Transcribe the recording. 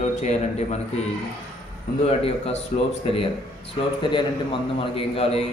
Out చేయాలంటే మనకి ముందు వాటి యొక్క స్లోప్స్ తెలియాలి. స్లోప్స్ తెలియాలంటే ముందు మనకి ఏం కావాలి?